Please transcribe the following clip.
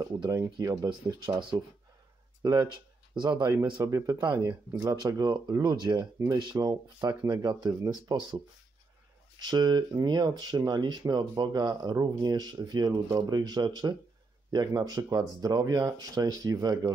Udręki obecnych czasów. Lecz zadajmy sobie pytanie, dlaczego ludzie myślą w tak negatywny sposób? Czy nie otrzymaliśmy od Boga również wielu dobrych rzeczy, jak na przykład zdrowia, szczęśliwego